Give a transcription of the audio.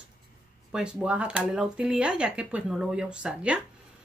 Pues voy a sacarle la utilidad ya que pues no lo voy a usar ya.